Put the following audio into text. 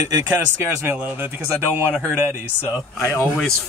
It kind of scares me a little bit because I don't want to hurt Eddie, so. I always